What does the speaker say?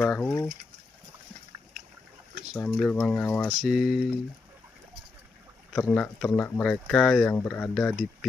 Perahu sambil mengawasi ternak-ternak mereka yang berada di